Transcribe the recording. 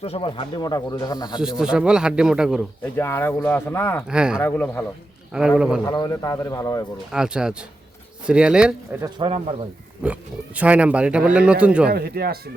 সুস্থ সবল হাড্ডি মোটা গরু দেখেন না, হাড্ডি সুস্থ সবল হাড্ডি মোটা গরু। এই যে আড়াগুলো আছে না, হ্যাঁ। আড়াগুলো ভালো। আড়াগুলো ভালো। ভালো হলে তাড়াতাড়ি ভালো হয় গরু। আচ্ছা আচ্ছা, সিরিয়ালের এটা 6 নাম্বার ভাই। 6 নাম্বার, এটা বললেন নতুন জোয়ান। হেঁটে আসছিল।